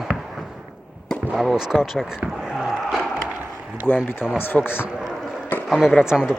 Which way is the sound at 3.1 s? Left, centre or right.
Right.